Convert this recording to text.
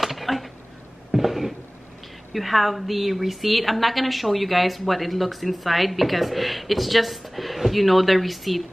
You have the receipt. I'm not gonna show you guys what it looks inside because it's just, you know, the receipt.